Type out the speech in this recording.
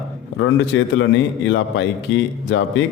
రెండు చేతులని ఇలా పైకి జాపి.